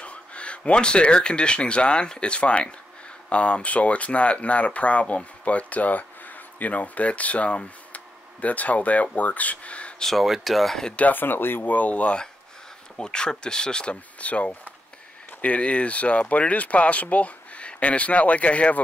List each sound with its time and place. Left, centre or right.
0.0 s speech: centre
10.0 s speech: centre
11.0 s speech: left